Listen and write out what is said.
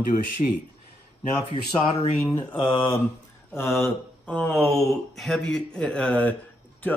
A sheet. Now, if you're soldering heavy